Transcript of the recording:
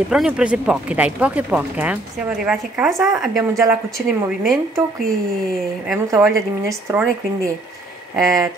Però ne ho prese poche, dai, poche poche, eh. Siamo arrivati a casa, abbiamo già la cucina in movimento, qui è venuta voglia di minestrone, quindi.